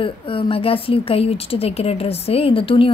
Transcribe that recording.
Mega sleeve கை வச்சுட்டு தைக்கிற dress. இந்த துணி.